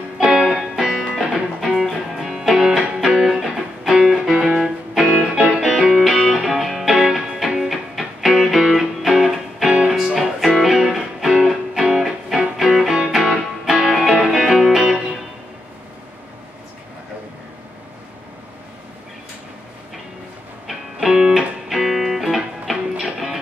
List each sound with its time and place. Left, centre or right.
0.2 s music: centre
1.1 s music: centre
9.7 s music: right
10.0 s music: centre
20.6 s music: centre